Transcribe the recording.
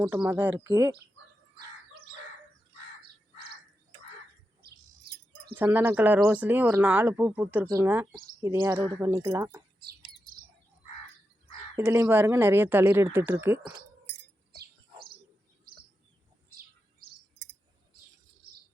கூட்டமாக தான் இருக்குது. சந்தன கலர் ரோஸ்லேயும் ஒரு 4 பூ பூத்துருக்குங்க. இதையும் அறுவடை பண்ணிக்கலாம். இதுலேயும் பாருங்கள் நிறைய தளிர் எடுத்துகிட்ருக்கு.